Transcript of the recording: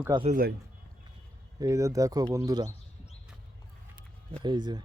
কাছে যাই। এই যে দেখো বন্ধুরা, এই যে।